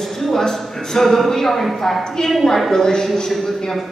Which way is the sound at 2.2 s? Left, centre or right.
Left.